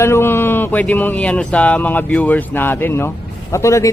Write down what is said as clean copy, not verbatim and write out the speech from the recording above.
Anong pwede mong iano sa mga viewers natin, no? Katulad nito.